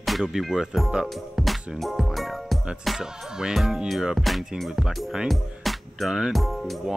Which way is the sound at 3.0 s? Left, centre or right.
Centre.